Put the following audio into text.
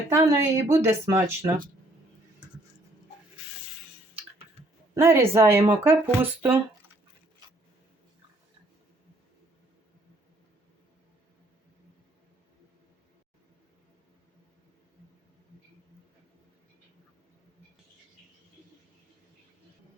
Сметаною і буде смачно. Нарізаємо капусту.